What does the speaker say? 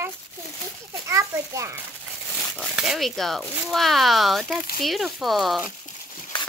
Pinky and Applejack. Oh, there we go. Wow, that's beautiful.